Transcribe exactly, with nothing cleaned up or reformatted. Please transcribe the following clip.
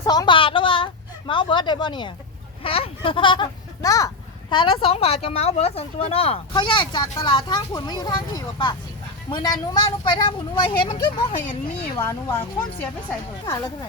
สองบาทแล้ววะเมาเบิร์ดได้บ่เนี่ยฮะ น่าถาดละสองบาทกับเมาเบิร์ดสองตัวเนาะเขาย้ายจากตลาดทางผุนมาอยู่ทางผีบ่ปะ มือนั้นหนูมาหนูไปทางผุนหนูว่าเห็นมันคือบ่เห็นมีวะหนูว่าคนเสียไปใส่ผุนถาดละเท่าไหร่?